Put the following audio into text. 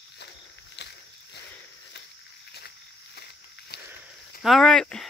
All right,